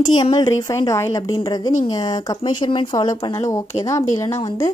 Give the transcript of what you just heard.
20 ml refined oil அப்படின்றது நீங்கள் cup measurement follow பண்ணாலும் ஓகே தான். அப்படி இல்லைனா வந்து